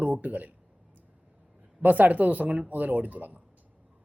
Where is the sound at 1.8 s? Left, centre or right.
Right.